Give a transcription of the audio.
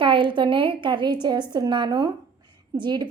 కాయలతోనే curry చేస్తున్నాను. జీడి.